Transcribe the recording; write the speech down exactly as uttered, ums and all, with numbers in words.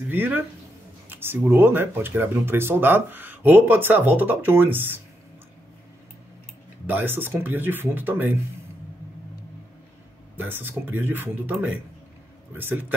Vira, segurou, né? Pode querer abrir um três soldado. Ou pode ser a volta da Dow Jones. Dá essas comprinhas de fundo também. Dá essas comprinhas de fundo também. Vamos ver se ele